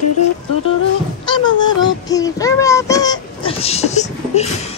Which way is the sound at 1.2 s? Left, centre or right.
Centre.